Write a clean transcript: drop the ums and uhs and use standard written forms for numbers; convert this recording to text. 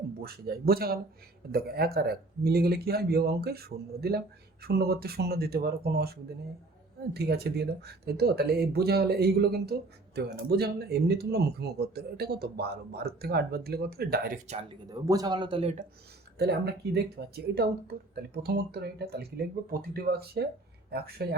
বসে যায়, বোঝা গেল? দেখো 1 আর 1 মিলে গেলে কী হয়, বিয়োগ অঙ্কে শূন্য দিলাম, শূন্য করতে শূন্য দিতে পারো, কোনো অসুবিধা নেই, হ্যাঁ, ঠিক আছে দিয়ে দাও, তাই তো। তাহলে এই বোঝা গেল, এইগুলো কিন্তু দেবে না, বোঝা গেল? এমনি তোমরা মুখে মুখে করতে পারো। এটা কত 12, 12 থেকে 8 বার দিলে কত হয়, ডাইরেক্ট 4 লিখে দেবে, বোঝা গেল? তাহলে এটা, তাহলে আমরা কি দেখতে পাচ্ছি, এটা উত্তর। তাহলে প্রথম উত্তর এটা, তাহলে কি লিখবে, প্রতিটি বাক্সে 100।